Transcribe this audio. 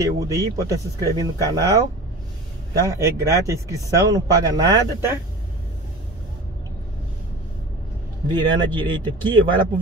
Conteúdo aí, pode estar se inscrevendo no canal, tá? É grátis a inscrição, não paga nada, tá? Virando à direita aqui, vai lá pro